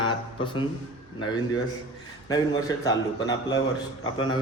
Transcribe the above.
आजपासून नवीन दिवस, नवीन वर्ष चालू, पण आपला वर्ष, आपला नवीन.